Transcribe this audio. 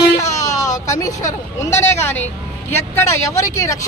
Commissioner ఉందనే కానీ ఎక్కడ ఎవరికి రక్షణ.